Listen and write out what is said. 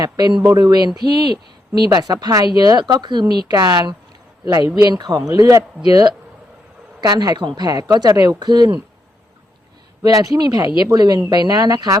เป็นบริเวณที่มี blood supply เยอะก็คือมีการ ไหลเวียนของเลือดเยอะ การหายของแผลก็จะเร็วขึ้น เวลาที่มีแผลเย็บบริเวณใบหน้านะคะ